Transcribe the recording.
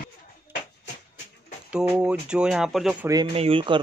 तो जो यहाँ पर जो फ्रेम में यूज कर